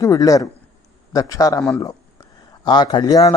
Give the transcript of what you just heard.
వెళ్ళారు దక్షారామంలో. ఆ కళ్యాణ